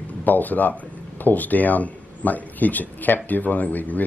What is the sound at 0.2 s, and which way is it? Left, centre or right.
Speech, left.